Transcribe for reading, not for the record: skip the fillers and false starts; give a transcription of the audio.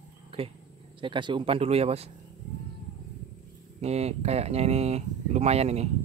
Oke, saya kasih umpan dulu ya bos. Ini kayaknya ini lumayan ini.